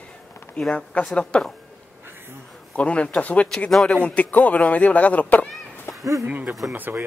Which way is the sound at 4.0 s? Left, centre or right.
Left.